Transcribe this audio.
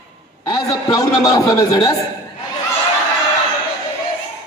As a proud member of MLZS.